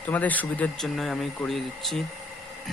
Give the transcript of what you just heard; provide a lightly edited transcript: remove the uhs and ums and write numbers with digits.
তোমাদের সুবিধার জন্য আমি করিয়ে দিচ্ছি।